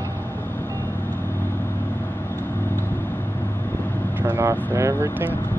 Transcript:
Turn off everything.